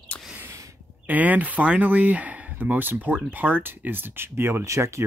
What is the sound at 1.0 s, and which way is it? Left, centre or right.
Speech, right.